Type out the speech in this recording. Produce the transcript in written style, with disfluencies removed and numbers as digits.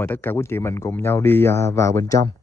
Mời tất cả quý chị mình cùng nhau đi vào bên trong.